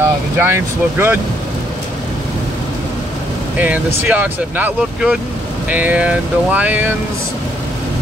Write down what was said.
The Giants look good. And the Seahawks have not looked good. And the Lions,